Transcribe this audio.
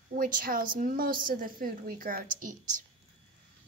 Which house most of the food we grow to eat.